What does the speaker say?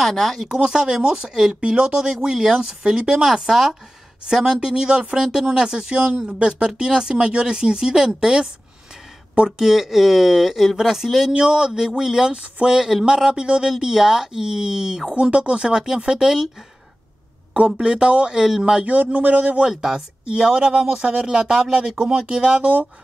Y como sabemos, el piloto de Williams, Felipe Massa, se ha mantenido al frente en una sesión vespertina sin mayores incidentes, porque el brasileño de Williams fue el más rápido del día y junto con Sebastián Vettel completó el mayor número de vueltas. Y ahora vamos a ver la tabla de cómo ha quedado.